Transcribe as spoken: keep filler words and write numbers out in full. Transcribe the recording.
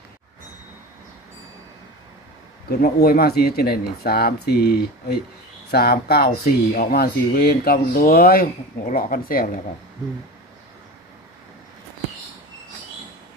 เกิดมาอวยมาสิจังได๋นี่สามสี่เอ้ยสามเก้าสี่ออกมาสี่เวนกำเลยหัวเราะกันแซวแล้วครับ อืม